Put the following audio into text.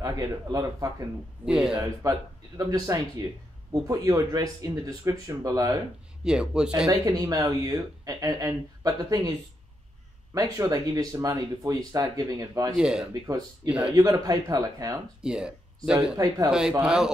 I get a lot of fucking weirdos, but I'm just saying to you, we'll put your address in the description below. Yeah, and they can email you. But the thing is, make sure they give you some money before you start giving advice to them, because you know you've got a PayPal account. Yeah. So PayPal's fine.